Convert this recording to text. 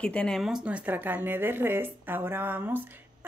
Aquí tenemos nuestra carne de res. Ahora vamos